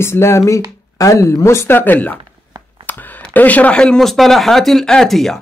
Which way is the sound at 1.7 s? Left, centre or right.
Left.